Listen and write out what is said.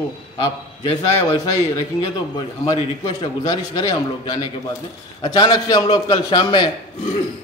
आप जैसा है वैसा ही रखेंगे तो हमारी रिक्वेस्ट है, गुजारिश करें। हम लोग जाने के बाद में अचानक से हम लोग कल शाम में।